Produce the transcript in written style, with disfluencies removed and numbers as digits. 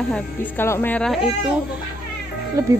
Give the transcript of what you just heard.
Habis. Kalau merah itu lebih